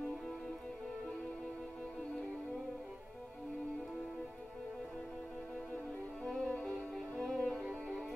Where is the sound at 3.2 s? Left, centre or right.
Centre.